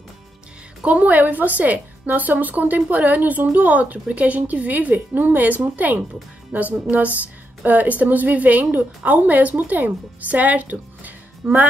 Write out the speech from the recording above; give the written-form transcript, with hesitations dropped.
Como eu e você, nós somos contemporâneos um do outro, porque a gente vive no mesmo tempo. Nós estamos vivendo ao mesmo tempo, certo?